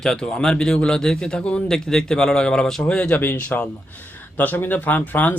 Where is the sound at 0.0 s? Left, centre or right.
Centre.